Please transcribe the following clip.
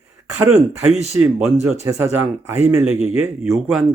칼은 다윗이 먼저 제사장 아히멜렉에게 요구한